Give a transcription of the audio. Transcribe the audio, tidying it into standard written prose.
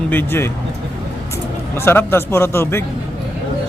Video eh. Masarap, tas puro tubig.